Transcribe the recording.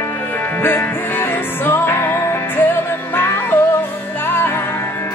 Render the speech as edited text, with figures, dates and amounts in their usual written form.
With his song, telling my whole life.